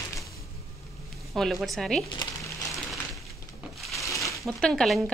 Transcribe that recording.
All over sari మొత్తం.